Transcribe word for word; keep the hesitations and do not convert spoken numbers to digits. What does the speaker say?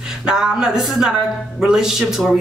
Now, I'm not, this is not a relationship tour.